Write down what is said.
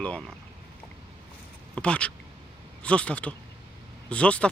No patrz! Zostaw to. Zostaw.